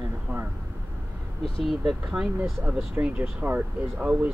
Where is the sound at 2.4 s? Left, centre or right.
Centre.